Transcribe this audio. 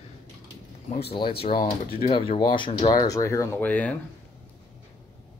Most of the lights are on, but you do have your washer and dryers right here on the way in.